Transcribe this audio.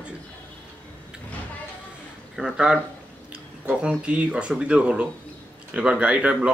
উচিত। কেন কার কখন কি অসুবিধে হলো, এবার গাড়িটা ব্লক।